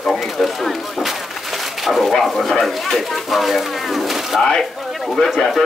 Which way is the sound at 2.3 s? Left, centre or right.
Centre.